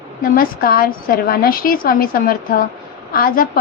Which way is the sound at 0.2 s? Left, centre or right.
Left.